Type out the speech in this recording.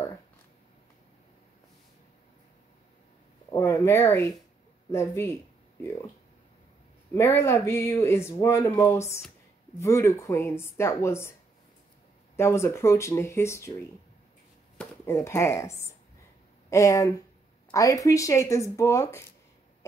Or Mary Lavieu. Mary Lavieu is one of the most voodoo queens that was approaching the history in the past. And I appreciate this book.